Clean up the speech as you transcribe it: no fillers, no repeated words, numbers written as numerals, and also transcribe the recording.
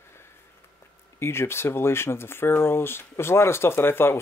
Egypt, Civilization of the Pharaohs. There's a lot of stuff that I thought was